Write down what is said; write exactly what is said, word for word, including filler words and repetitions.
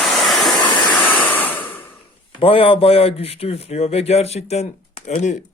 Baya baya güçlü üflüyor ve gerçekten hani.